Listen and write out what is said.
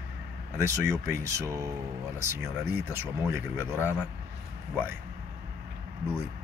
Adesso io penso alla signora Rita, sua moglie che lui adorava, guai. Lui.